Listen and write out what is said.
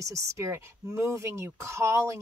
Spirit moving you, calling